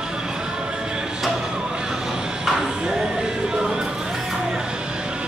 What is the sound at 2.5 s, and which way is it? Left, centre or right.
Music, centre.